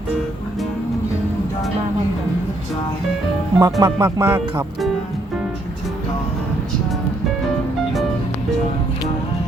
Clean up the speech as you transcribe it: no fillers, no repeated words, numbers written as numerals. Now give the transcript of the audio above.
มากมากมากมากครับ